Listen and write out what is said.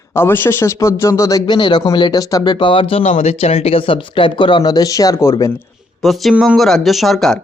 অবশ্যই শেষ পর্যন্ত দেখবেন। এরকমই লেটেস্ট আপডেট পাওয়ার জন্য আমাদের চ্যানেলটিকে সাবস্ক্রাইব করে অন্যদের শেয়ার করবেন। পশ্চিমবঙ্গ রাজ্য সরকার।